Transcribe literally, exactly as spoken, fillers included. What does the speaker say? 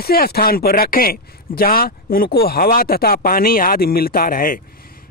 ऐसे स्थान पर रखें जहां उनको हवा तथा पानी आदि मिलता रहे।